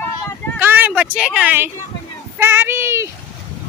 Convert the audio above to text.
कहाँ हैं बच्चे, कहाँ हैं? फेरी।